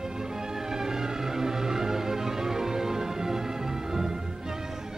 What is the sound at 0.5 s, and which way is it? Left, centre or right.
Music, centre.